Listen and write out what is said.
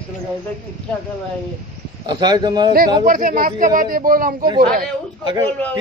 क्या कर रहा है ये? असाई तुम्हारा। नहीं, ऊपर से मास्क का बात ये बोल हमको बोल रहा है। अरे उसको अगर बोलो।